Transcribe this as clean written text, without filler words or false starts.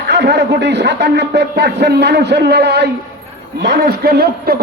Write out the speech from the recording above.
18 কোটি 97% মানুষের লড়াই, মানুষকে মুক্ত।